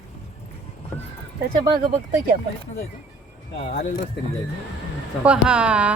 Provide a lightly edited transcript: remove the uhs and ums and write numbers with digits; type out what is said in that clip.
त्याच्या मागं बघतोय की आपण. आलेल्या रस्त्याने जायचं. पहा.